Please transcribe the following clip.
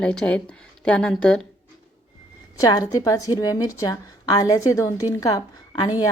घालायचे आहेत. त्यानंतर 4 ते 5 हिरव्या मिरच्या, आल्याचे 2-3 काप आणि.